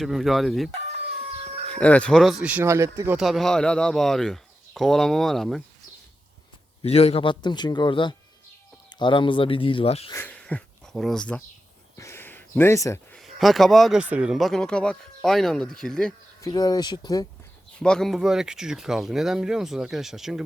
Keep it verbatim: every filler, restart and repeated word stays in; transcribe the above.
Bir müdahale edeyim. Evet, horoz işini hallettik. O tabi hala daha bağırıyor. Kovalamama rağmen. Videoyu kapattım çünkü orada aramızda bir dil var. Horozla. Neyse. Ha, kabağı gösteriyordum. Bakın o kabak aynı anda dikildi. Fideler eşitti. Bakın bu böyle küçücük kaldı. Neden biliyor musunuz arkadaşlar? Çünkü